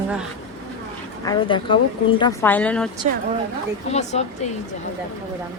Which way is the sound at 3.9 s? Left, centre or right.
Centre.